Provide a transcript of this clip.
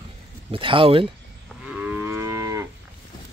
بتحاول.